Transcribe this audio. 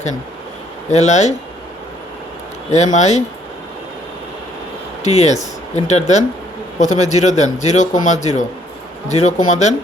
LIMITS enter দেন, প্রথমে 0 দেন, 0, 0 0 কমা দেন।